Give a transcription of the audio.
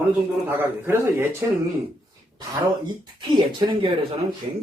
어느 정도는 다 가게. 그래서 예체능이 특히 예체능 계열에서는 굉장히.